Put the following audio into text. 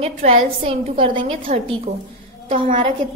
12 से इंटू कर देंगे 30 को, तो हमारा कितना।